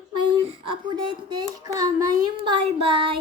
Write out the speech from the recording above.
Unutmayın. Abone kalmayın. Bay bay.